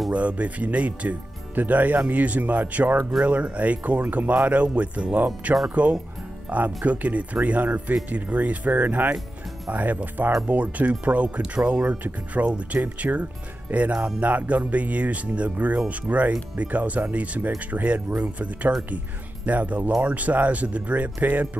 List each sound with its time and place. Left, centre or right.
0.1 s speech: right